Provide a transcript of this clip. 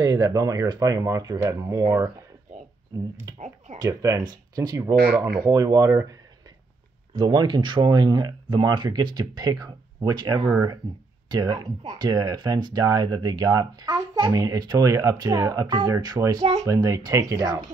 Say that Belmont here is fighting a monster who had more defense. Since he rolled on the holy water, the one controlling the monster gets to pick whichever defense die that they got. I mean, it's totally up to their choice when they take it out.